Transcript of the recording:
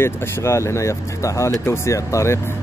اشغال هنايا في الطحطاحه لتوسيع الطريق.